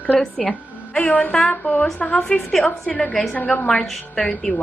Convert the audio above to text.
Close yan. Ayun, tapos, naka 50 off sila guys hanggang March 31.